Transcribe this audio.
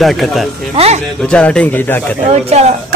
डाकता है। बेचारा टेंगी डाकता है। चलो।